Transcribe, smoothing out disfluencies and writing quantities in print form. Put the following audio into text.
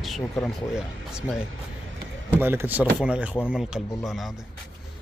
شكرا خويا إسماعيل، والله الا كتشرفونا الاخوان من القلب والله العظيم.